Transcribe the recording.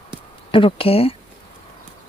이렇게.